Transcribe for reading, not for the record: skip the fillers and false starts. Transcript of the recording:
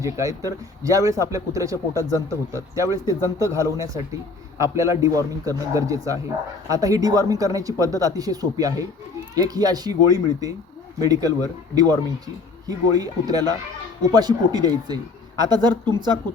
काय, तर ज्यावेळेस आपल्या कुत्र्याच्या पोटात जंत होतात त्यावेळेस ते जंत घालवण्यासाठी आपल्याला डिवॉर्मिंग करणं गरजेचं आहे. आता ही डिवॉर्मिंग करण्याची पद्धत अतिशय सोपी आहे. एक ही अशी गोळी मिळते मेडिकलवर डिवॉर्मिंगची. ही गोळी कुत्र्याला उपाशी पोटी द्यायचं आहे. आता जर तुमचा